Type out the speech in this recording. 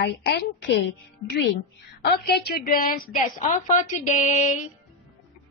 Drink. Okay, children, that's all for today.